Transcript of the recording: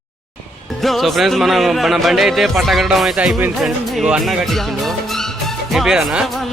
So friends, మన బండి అయితే పట్ట కట్టడం అయితే అయిపోయింది ఫ్రెండ్స్. ఇగో అన్న కట్టించిండు. ఏం పేరు అన్న?